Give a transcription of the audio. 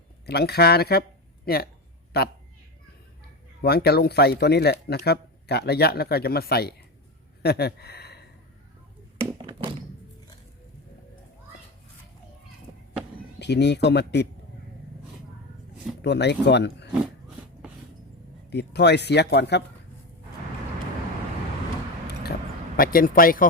หลังคานะครับ เนี่ยตัด หวังจะลงใส่ตัวนี้แหละนะครับ กะระยะแล้วก็จะมาใส่ ทีนี้ก็มาติด ตัวไหนก่อน ติดถ้อยเสียก่อนครับ ครับปัจเจนไฟเข้า